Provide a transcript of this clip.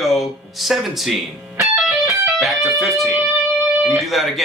Go 17, back to 15, and you do that again.